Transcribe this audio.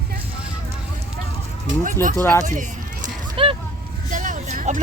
নুকলে তোরা আছিস।